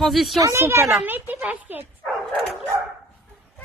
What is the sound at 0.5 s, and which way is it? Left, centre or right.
Speech, right.